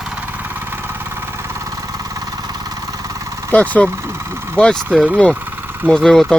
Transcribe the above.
Так що, бачите, ну, можливо, там.